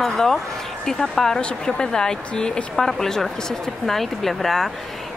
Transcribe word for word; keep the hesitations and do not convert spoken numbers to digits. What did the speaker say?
Να δω τι θα πάρω σε ποιο παιδάκι. Έχει πάρα πολλές ζωγραφιές, έχει και από την άλλη την πλευρά.